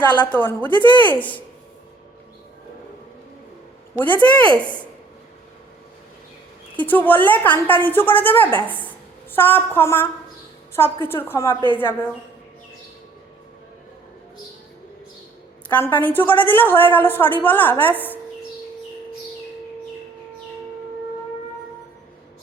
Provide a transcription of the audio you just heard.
জ্বালাতন, বুঝেছিস? বুঝেছিস? কিছু বললে কানটা নিচু করে দেবে, ব্যাস সব ক্ষমা, সব কিছুর ক্ষমা পেয়ে যাবে ও। কানটা নিচু করে দিলে হয়ে গেল সরি বলা, ব্যাস।